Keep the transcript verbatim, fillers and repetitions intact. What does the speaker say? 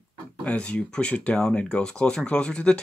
As you push it down, it goes closer and closer to the